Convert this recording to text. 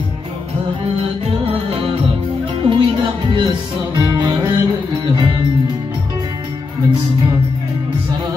Win aɣ-yesserwan lhemm, ma neṣber neẓra.